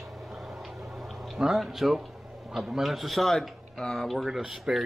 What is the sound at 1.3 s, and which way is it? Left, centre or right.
Speech, centre.